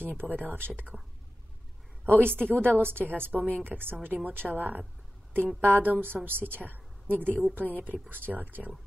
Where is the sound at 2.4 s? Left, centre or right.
Right.